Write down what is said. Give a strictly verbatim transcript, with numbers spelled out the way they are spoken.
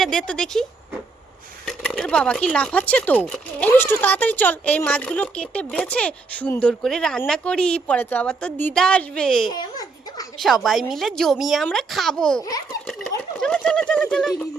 দে তো দেখি। এর বাবা কি লাফাচ্ছে তো। এই মিষ্টু, তাড়াতাড়ি চল, এই মাছগুলো কেটে বেছে সুন্দর করে রান্না করি, পরে তো আবার তো দিদা আসবে, সবাই মিলে জমিয়ে আমরা খাবো। চলো চলো চলো চলো।